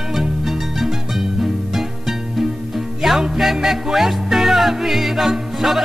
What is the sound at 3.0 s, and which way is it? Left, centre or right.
Music, centre.